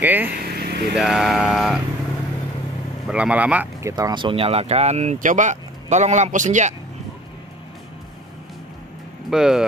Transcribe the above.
Oke, tidak berlama-lama, kita langsung nyalakan. Coba tolong lampu senja.